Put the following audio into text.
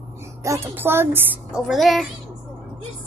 Got the plugs over there.